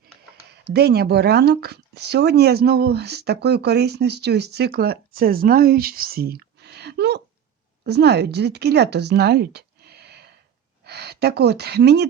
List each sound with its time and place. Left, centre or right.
0.6 s speech: right